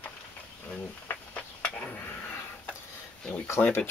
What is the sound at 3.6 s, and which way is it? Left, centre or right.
Speech, left.